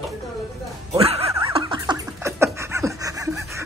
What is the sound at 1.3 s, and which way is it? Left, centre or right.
Snicker, centre.